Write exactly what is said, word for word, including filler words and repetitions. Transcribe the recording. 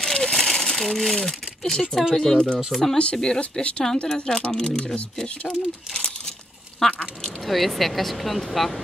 O nie. Ja się cały dzień sama siebie rozpieszczałam, teraz Rafał mnie będzie rozpieszczał. A, to jest jakaś klątwa.